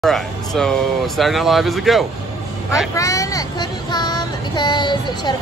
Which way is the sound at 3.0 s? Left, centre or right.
Centre.